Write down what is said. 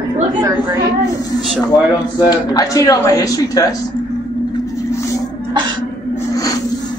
Third grade. Quiet on set. I cheated on my history test.